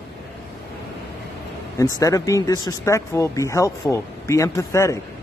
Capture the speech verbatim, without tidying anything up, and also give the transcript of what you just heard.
Instead of being disrespectful, be helpful, be empathetic.